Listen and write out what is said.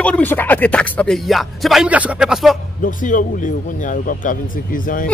Ekonomi se ka antre taks nan peyi a. Se pa imigrasyon k ap fè paspò. Donk si yo boule yo kounye a yo pap ka vin sekirize anyen.